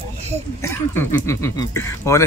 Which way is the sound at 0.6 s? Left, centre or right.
Centre.